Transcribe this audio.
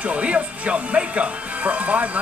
Rios, Jamaica for a 5.